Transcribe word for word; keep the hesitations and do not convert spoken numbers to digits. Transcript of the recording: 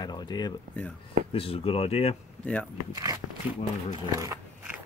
Idea, but Yeah. this is a good idea. Yeah. You could keep one as reserve.